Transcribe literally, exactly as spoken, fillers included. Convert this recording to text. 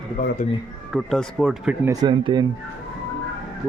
बघा तुम्ही, total sport fitness आणि ते.